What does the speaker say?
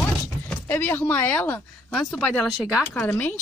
Eu ia arrumar ela antes do pai dela chegar, claramente.